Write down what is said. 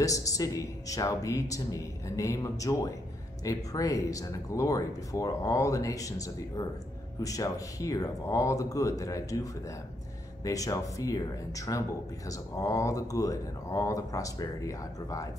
This city shall be to me a name of joy, a praise and a glory before all the nations of the earth, who shall hear of all the good that I do for them. They shall fear and tremble because of all the good and all the prosperity I provide.